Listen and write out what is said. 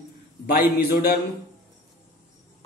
by mesoderm.